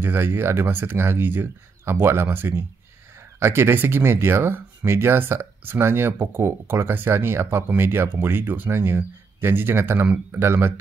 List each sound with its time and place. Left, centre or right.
0.0 s speech: right